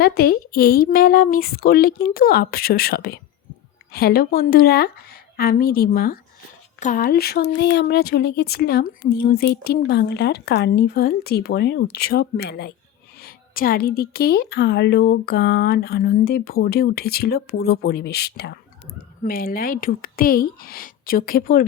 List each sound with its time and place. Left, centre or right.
0.0 s a woman's voice: left